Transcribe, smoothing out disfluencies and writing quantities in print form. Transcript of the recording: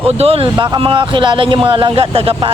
Udol. Baka mga kilala niyo mga langga, taga.